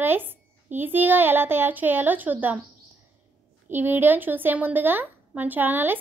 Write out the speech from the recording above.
Rice ఈజీగా ఎలా తయారు చేయాలో చూద్దాం. ఈ వీడియోని చూసే ముందుగా మన ఛానల్ని